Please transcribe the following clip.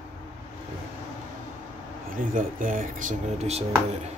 I leave that there because I'm going to do something with it.